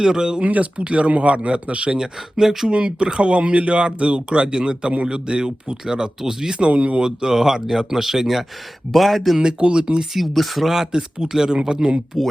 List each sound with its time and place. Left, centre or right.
0.0 s speech: right
0.4 s speech: right
2.0 s speech: centre
2.6 s speech: right
5.8 s speech: right
6.7 s speech: right
7.3 s speech: centre
8.9 s speech: centre
9.4 s speech: right
10.2 s speech: centre
10.9 s speech: right
12.1 s speech: centre